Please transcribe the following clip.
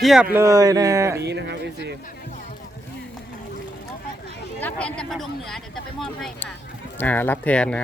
พียบเลยนะฮะ นี้นะครับ FC รับแทนจำปาดงเหนือเดี๋ยวจะไปมอบให้ค่ะ รับแทนนะ